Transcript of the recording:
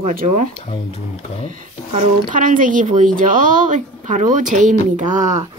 가죠. 다음은 누굽니까? 바로 파란색이 보이죠? 바로 제이입니다.